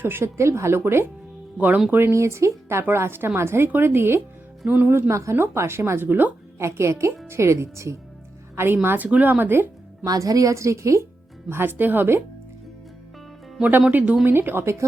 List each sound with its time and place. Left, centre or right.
0.0 s speech: right
0.3 s a woman's voice: right
1.5 s speech: right
1.9 s speech: right
2.1 s a woman's voice: right
4.6 s speech: right
4.9 s a woman's voice: right
6.6 s a woman's voice: right
8.5 s speech: right
9.0 s speech: right
9.4 s speech: right
10.0 s a woman's voice: right
11.4 s speech: right
13.6 s speech: right